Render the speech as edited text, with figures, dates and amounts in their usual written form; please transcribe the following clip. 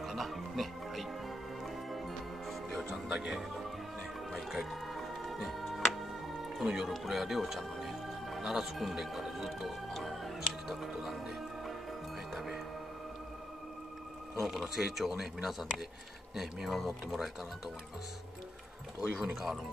かな。ね、はい。レオちゃんだけね、毎回ね、この夜これはレオちゃんのね、鳴らす訓練からずっとしてきたことなんで、はい、食べ。この子の成長をね、皆さんでね、見守ってもらえたらなと思います。どういうふうに変わるの。